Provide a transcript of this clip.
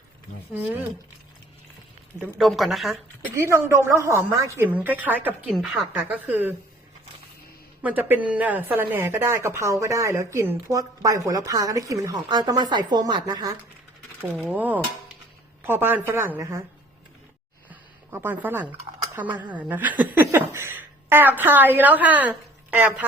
ดมก่อนนะคะเมื่อกี้ลองดมแล้วหอมมากกลิ่นมันคล้ายๆกับกลิ่นผักอะก็คือ มันจะเป็นสะระแหน่ก็ได้กะเพราก็ได้ แล้วกลิ่นพวกใบโหระพาก็ได้กลิ่นมันหอมอ่ะต่อมาใส่โฟมัดนะคะโอ้พ่อบ้านฝรั่งนะคะพ่อบ้านฝรั่งทำอาหารนะคะ แอบถ่ายอีกแล้วค่ะ แอบถ่าย